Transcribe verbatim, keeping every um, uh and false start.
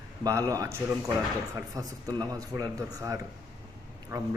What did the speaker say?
ভালো আচরণ করার দরকার, পাঁচ ওয়াক্ত নামাজ পড়ার দরকার। আমরা।